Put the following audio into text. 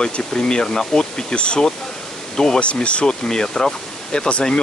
Примерно от 500 до 800 метров. Это займет